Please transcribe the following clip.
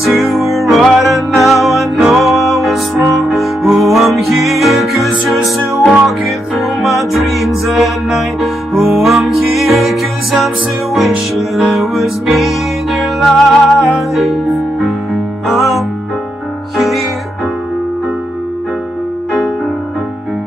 You were right and now I know I was wrong. Oh, I'm here 'cause you're still walking through my dreams at night. Oh, I'm here 'cause I'm still wishing it was me in your life. I'm here.